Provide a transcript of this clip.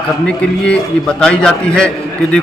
करने के लिए ये बताई जाती है कि देखो।